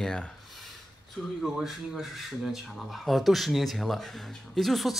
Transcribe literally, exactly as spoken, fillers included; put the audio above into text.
年啊？最后一个纹身应该是十年前了吧？哦，都十年前了。十年前了。也就是说。